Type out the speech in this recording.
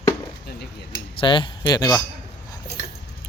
นั่นนี่เพจนี่ ใช่ เพจนี่บ่